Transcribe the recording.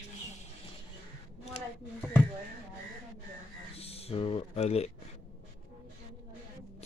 So अहिले।